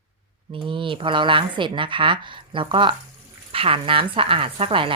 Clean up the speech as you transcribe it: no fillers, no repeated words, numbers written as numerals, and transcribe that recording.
นี่พอเราล้างเสร็จนะคะเราก็ ผ่านน้ำสะอาดสักหลาย